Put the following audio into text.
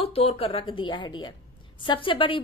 तोड़ कर रख दिया है डियर। सबसे बड़ी।